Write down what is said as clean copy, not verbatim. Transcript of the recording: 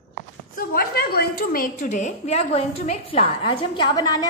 So what we are going to make today, we are going to make flower. आज हम क्या बनाने